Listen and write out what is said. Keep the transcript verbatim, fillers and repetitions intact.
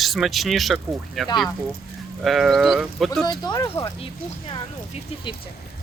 Смачніша кухня, Так. типу. Е, бо тут Воно і дорого, і кухня, ну, п'ятдесят на п'ятдесят.